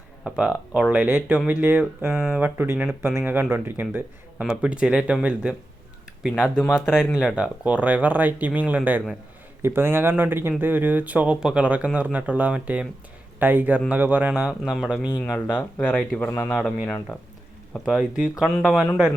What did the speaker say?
അപ്പോൾ ഉള്ളതിൽ ഏറ്റവും വലിയ വട്ടുടീനാണ് ഇപ്പം നിങ്ങൾ കണ്ടുകൊണ്ടിരിക്കുന്നത്, നമ്മൾ പിടിച്ചതിൽ ഏറ്റവും വലുത്. പിന്നെ അത് മാത്രമായിരുന്നില്ല കേട്ടോ, കുറേ വെറൈറ്റി മീനുകളുണ്ടായിരുന്നു. ഇപ്പം നിങ്ങൾ കണ്ടുകൊണ്ടിരിക്കുന്നത് ഒരു ചുവപ്പ് കളറൊക്കെ നിറഞ്ഞിട്ടുള്ള മറ്റേ ടൈഗർ എന്നൊക്കെ പറയണ നമ്മുടെ മീനുകളുടെ വെറൈറ്റി പറഞ്ഞ നാടൻ മീനാണ് കേട്ടോ. അപ്പോൾ ഇത് കണ്ടമാനുണ്ടായിരുന്നു.